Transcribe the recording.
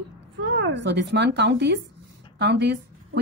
4. So this one, count these. Count these.